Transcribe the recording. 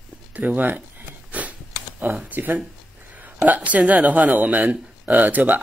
对 y 积分。好了，现在的话呢，我们就把。